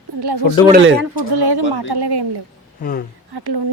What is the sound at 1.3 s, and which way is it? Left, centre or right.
A woman's voice, right.